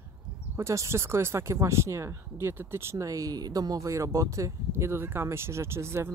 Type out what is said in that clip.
Chociaż wszystko jest takie właśnie dietetyczne i domowej roboty. Nie dotykamy się rzeczy z zewnątrz.